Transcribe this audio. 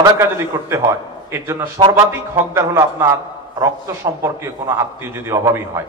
সাদাকা যদি করতে হয়, এর জন্য সর্বাধিক হকদার হলো আপনার রক্ত সম্পর্কে কোনো আত্মীয় যদি অভাবী হয়।